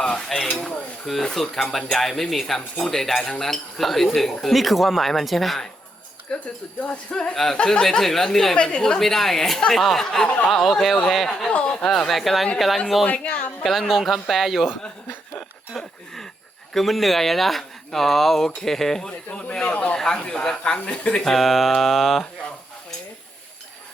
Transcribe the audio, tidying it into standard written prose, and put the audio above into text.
ไอ้คือสุดคำบรรยายไม่มีคำพูดใด ๆ ทั้งนั้น ขึ้นไปถึงคือ นี่คือความหมายมันใช่ไหม ใช่ ก็คือสุดยอดใช่ไหม เออขึ้นไปถึงแล้วเหนื่อยมันพูดไม่ได้ไง อ๋ออ๋อโอเคโอเคเออแหม่กำลังงง สวยงาม กำลังงงคำแปลอยู่ คือมันเหนื่อยอะนะ อ๋อโอเค พูดไม่ออกต้องพักอยู่สักครั้งหนึง เออ